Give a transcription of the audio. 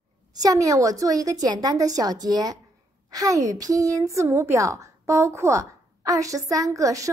下面我做一个简单的小结。汉语拼音字母表包括23个声。